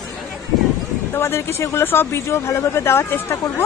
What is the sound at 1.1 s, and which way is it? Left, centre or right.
Speech, left.